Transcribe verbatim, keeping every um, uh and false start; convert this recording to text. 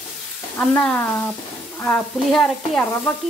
అన్న ఆ పులిహోరకి ఆ రవ్వకి.